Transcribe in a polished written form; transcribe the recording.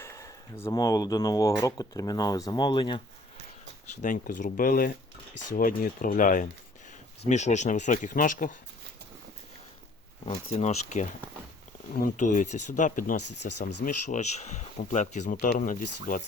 Замовили до нового року, термінове замовлення. Швиденько зробили і сьогодні відправляємо. Змішувач на високих ножках. Ці ножки монтуються сюди, підноситься сам змішувач в комплекті з мотором на 220.